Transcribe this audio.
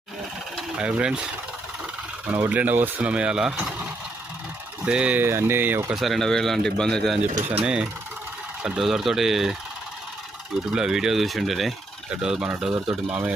Hi friends, మన వడ్లు ఎండ పోస్తున్నాం ఇవాళ. అయితే అన్నీ ఒక్కసారి ఎండ వేయాలంటే ఇబ్బంది అవుతుంది అని చెప్పేసి అని ఇట్లా డోజర్ తోటి యూట్యూబ్లో వీడియో చూసి ఉండే. ఇట్లా మన డోజర్ తోటి మామయ్య.